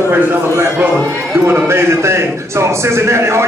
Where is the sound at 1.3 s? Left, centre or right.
Right.